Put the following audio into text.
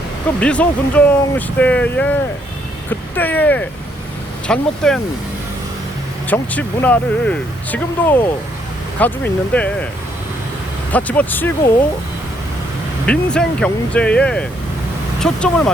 그 미소군정 시대에 그때의 잘못된 정치 문화를 지금도 가지고 있는데 다 집어치고 민생 경제에 초점을.